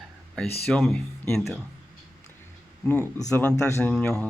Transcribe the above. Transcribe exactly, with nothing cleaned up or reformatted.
i сім Intel. Ну, завантаження в нього.